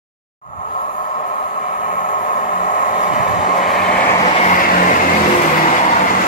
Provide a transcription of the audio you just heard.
(no speech)